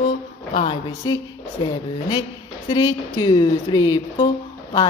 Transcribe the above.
4, 5, 6, 7, 8, 3, 2, 3, 4, 5.